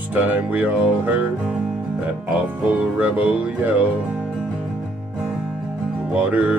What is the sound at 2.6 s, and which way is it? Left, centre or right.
Music, right.